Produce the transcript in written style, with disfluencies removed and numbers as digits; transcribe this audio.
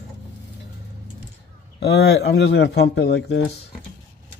Alright, I'm just gonna pump it like this.